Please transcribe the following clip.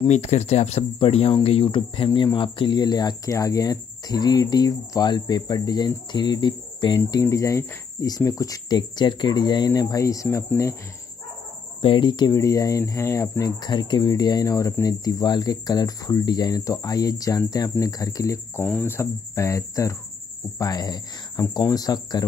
उम्मीद करते हैं आप सब बढ़िया होंगे। यूट्यूब फैमिली, हम आपके लिए ले आके आ गए हैं 3D wallpaper design, 3D painting design. इसमें कुछ टेक्सचर के डिज़ाइन है भाई, इसमें अपने पैड़ी के भी डिज़ाइन है, अपने घर के भी डिज़ाइन और अपने दीवार के कलरफुल डिज़ाइन है। तो आइए जानते हैं अपने घर के लिए कौन सा बेहतर उपाय है, हम कौन सा।